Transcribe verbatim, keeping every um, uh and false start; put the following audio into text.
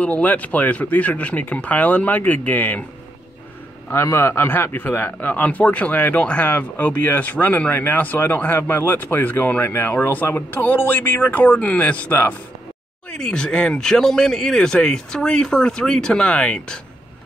Little Let's Plays, but these are just me compiling my good game. I'm uh, I'm happy for that. Uh, unfortunately, I don't have O B S running right now, so I don't have my Let's Plays going right now, or else I would totally be recording this stuff. Ladies and gentlemen, it is a three for three tonight.